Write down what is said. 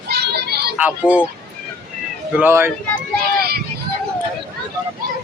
আপু, দুলাভাই।